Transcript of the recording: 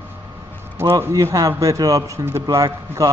Well, you have better option. The black got.